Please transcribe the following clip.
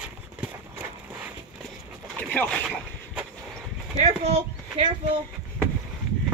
Fucking hell. Careful! Careful!